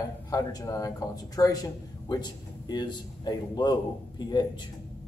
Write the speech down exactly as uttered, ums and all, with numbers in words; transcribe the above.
Hydrogen ion concentration, which is a low pH.